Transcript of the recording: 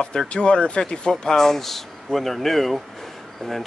They're 250 foot-pounds when they're new, and then